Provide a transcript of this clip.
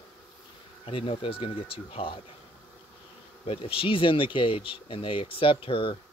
I didn't know if it was going to get too hot. But if she's in the cage and they accept her,